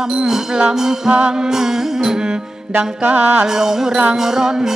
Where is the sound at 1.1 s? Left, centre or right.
Right.